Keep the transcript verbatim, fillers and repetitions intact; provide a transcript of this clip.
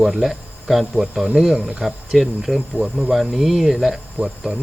วดและการปวดต่อเนื่องนะครับ เช่น เริ่มปวดเมื่อวานนี้และปวดต่อ